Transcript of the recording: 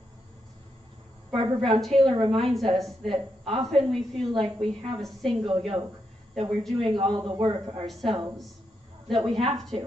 Barbara Brown Taylor reminds us that often we feel like we have a single yoke, that we're doing all the work ourselves, that we have to.